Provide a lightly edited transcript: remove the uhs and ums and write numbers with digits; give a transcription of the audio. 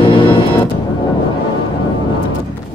(no speech)